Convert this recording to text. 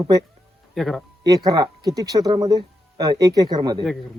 रुपये एकरा. एकरा. किती क्षेत्रामध्ये? 1 एकरमध्ये. एक एकर.